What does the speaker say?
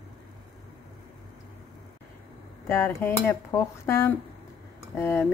در حین پختم.